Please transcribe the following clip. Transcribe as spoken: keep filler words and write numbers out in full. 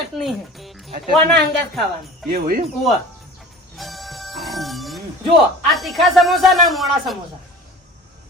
ચટણી હે. આ ચટણી. કોના અંગાત ખાવાનું? એવું એમ? ઉવ્વ. જો, આ તીખા સમોસા ના મોડા સમોસા.